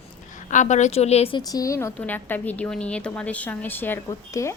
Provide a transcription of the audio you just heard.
আবারও চলে এসেছি নতুন একটা ভিডিও নিয়ে তোমাদের সঙ্গে শেয়ার করতে।